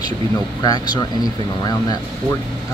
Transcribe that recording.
Should be no cracks or anything around that port.